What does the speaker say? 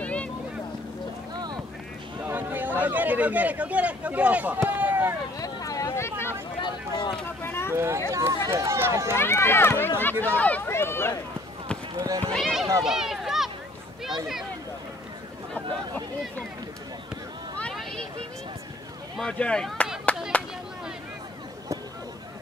Go get it, go get it, go get it, go get it. Good. Keep going, keep going, don't give up. Good, Emily. Cover. Come on, Jay.